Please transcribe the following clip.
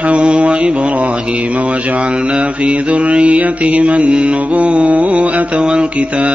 وإبراهيم وجعلنا في ذريتهما النبوءة والكتاب.